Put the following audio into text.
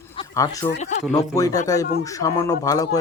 890 টাকা এবং সামান্য ভালো।